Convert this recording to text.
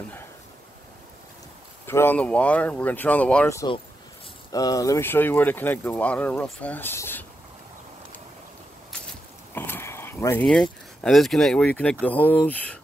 Put on the water. We're gonna turn on the water. So let me show you where to connect the water real fast. Right here. And this connect where you connect the hose.